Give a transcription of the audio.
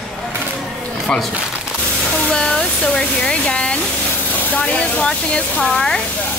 Falso. Hello, so we're here again. Donnie is washing his car.